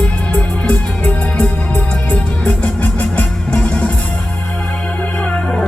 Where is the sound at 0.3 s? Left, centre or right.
Left.